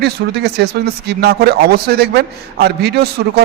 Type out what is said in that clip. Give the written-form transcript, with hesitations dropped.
শুরু থেকে শেষ পর্যন্ত স্কিপ না করে অবশ্যই দেখবেন। আর ভিডিও শুরু করার